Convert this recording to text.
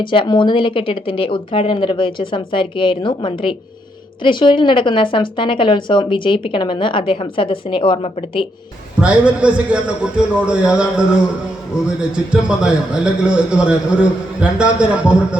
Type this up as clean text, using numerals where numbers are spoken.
3 നില കെട്ടിടത്തിന്റെ ഉദ്ഘാടനം നിർവഹിച്ച് സംസാരിക്കുകയായിരുന്നു മന്ത്രി. തൃശൂരിൽ നടക്കുന്ന സംസ്ഥാന കലോത്സവം വിജയിപ്പിക്കണമെന്ന് അദ്ദേഹം സദസ്സിനെ ഓർമ്മപ്പെടുത്തി. പ്രൈവറ്റ് ബസ്സിൽ കയറുന്ന കുട്ടികളോട് ഏതാണ്ടൊരു പിന്നെ ചിറ്റമ്മ നയം, അല്ലെങ്കിൽ എന്ന് പറയാൻ ഒരു രണ്ടാം തരം പൗരന്റെ.